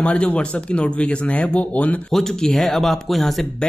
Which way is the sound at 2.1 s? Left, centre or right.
Centre.